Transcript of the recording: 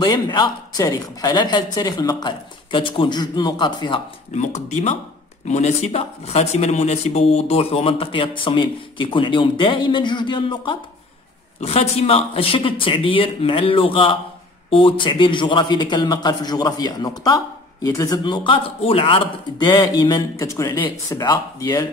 مع التاريخ، بحالها بحال التاريخ المقال، كتكون جوج النقاط فيها المقدمة المناسبة، الخاتمة المناسبة، ووضوح ومنطقيه التصميم كيكون عليهم دائما جوج ديال النقاط. الخاتمة، الشكل التعبير مع اللغة والتعبير الجغرافي اللي كان المقال في الجغرافيا نقطة، هي ثلاثة النقاط. والعرض دائما كتكون عليه 7 ديال.